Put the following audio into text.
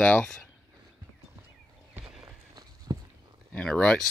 South and a right.